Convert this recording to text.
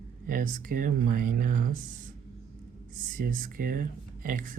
A square minus C square x.